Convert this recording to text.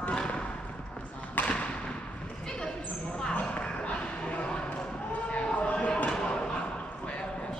这个是什么话？